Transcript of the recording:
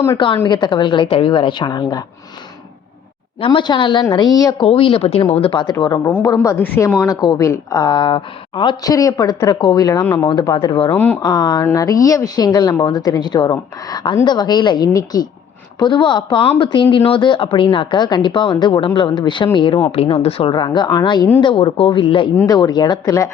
முழுக்க ஆன்மீக தகவல்களை தழுவி வர சேனலுங்க. நம்ம சேனலில் நிறைய கோவிலை பற்றி நம்ம வந்து பார்த்துட்டு வரோம். ரொம்ப ரொம்ப அதிசயமான கோவில், ஆச்சரியப்படுத்துகிற கோவிலெல்லாம் நம்ம வந்து பார்த்துட்டு வரோம். நிறைய விஷயங்கள் நம்ம வந்து தெரிஞ்சுட்டு வரோம். அந்த வகையில் இன்னைக்கு பொதுவாக பாம்பு தீண்டினோது அப்படின்னாக்கா கண்டிப்பாக வந்து உடம்புல வந்து விஷம் ஏறும் அப்படின்னு வந்து சொல்கிறாங்க. ஆனால் இந்த ஒரு கோவிலில், இந்த ஒரு இடத்துல